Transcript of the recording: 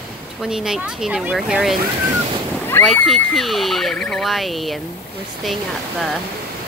2019, and we're here in Waikiki in Hawaii, and we're staying at the